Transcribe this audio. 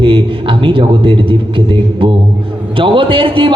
আমি জগতের জীবকে দেখব। জগতের জীব।